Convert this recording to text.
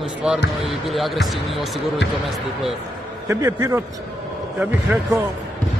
Stvarno i bili agresivni i osigurali to mesto u play-offu. Tebi je Pirot, ja bih rekao,